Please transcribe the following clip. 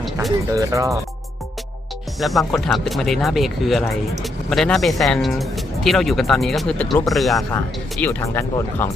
ต่างๆ โดยรอบ แล้วบางคนถามตึกมารีนาเบย์คืออะไรมารีนาเบย์แซนด์ที่เราอยู่กันตอนนี้ก็คือตึกรูปเรือค่ะ ที่อยู่ทางด้านบนของ